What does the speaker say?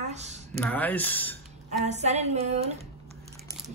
Nice. Sun and Moon.